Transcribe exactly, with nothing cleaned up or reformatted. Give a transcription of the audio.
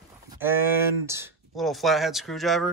And a little flathead screwdriver.